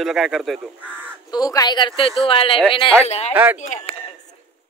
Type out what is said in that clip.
तुला काय करतोय तू? तू काय करतोय? तू आलाय मी नाही हट, आलाय. हट.